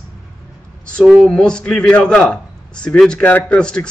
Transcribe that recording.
So mostly we have the sewage characteristics.